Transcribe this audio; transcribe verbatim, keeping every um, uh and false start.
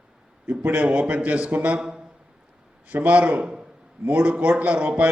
ఇప్పుడే ఓపెన్ చేసుకున్నాం. సుమారు మూడు కోట్ల రూపాయలు.